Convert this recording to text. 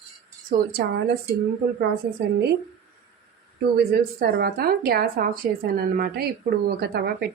So చాలా simple process అండి. 2 whistles తర్వాత గ్యాస్ ఆఫ్ చేశాను అనమాట. ఇప్పుడు ఒక తవా.